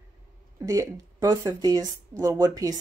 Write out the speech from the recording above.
Both of these little wood pieces.